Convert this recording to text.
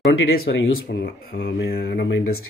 20 days வரையும் use பண்ணலாம் நம்ம இண்டஸ்ட்ரி.